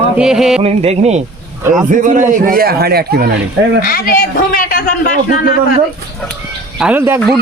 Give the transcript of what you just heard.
হে হে। দেখিনি। জীবনে গিয়ে হাড়ে আটকে বানানি। আরে ধুমেটা যেন বাসনা না করে। আরে দেখ।